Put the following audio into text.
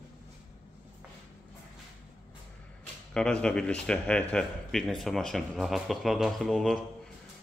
Qarajla birlikdə həyətə bir neçə maşın rahatlıqla daxil olur.